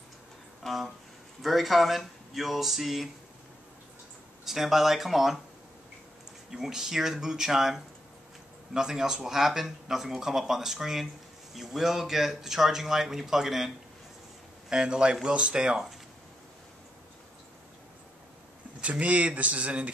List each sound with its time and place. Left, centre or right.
0.7 s speech: centre
4.5 s speech: centre
6.5 s speech: centre
14.7 s speech: centre
18.8 s speech: right